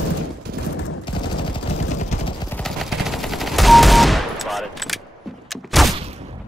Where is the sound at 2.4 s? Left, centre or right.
Centre.